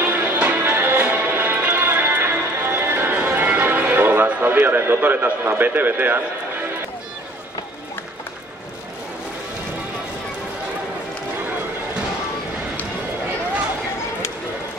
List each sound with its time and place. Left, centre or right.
0.0 s music: right